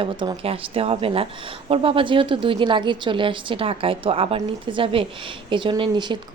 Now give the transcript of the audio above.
তোমাকে আসতে হবে না। ওর বাবা যেহেতু 2 দিন আগে চলে আসছে ঢাকায়, তো আবার নিতে যাবে, এজন্য নিষেধ।